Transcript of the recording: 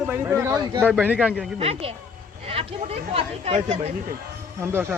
ભાઈ બહેની કાં કે? આટલી મોટી કોથળી. કઈ છે બહેની કઈ? આમ તો.